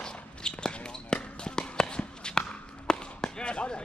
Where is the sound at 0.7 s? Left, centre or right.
Left.